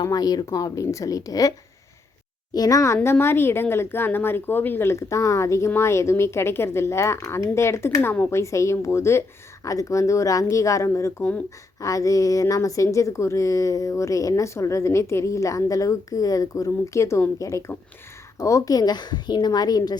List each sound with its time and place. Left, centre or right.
0.0 s a woman's voice: left
0.5 s a woman's voice: left
8.3 s a woman's voice: left
9.6 s a woman's voice: left